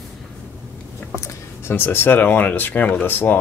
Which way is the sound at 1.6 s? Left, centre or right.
Left.